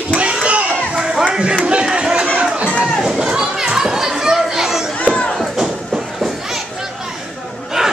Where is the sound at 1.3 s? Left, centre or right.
Right.